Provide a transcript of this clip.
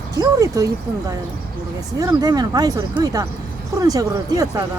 겨울이 더 이쁜가 모르겠어요. 여름 되면 바위솔이 거의 다 푸른색으로 띄었다가.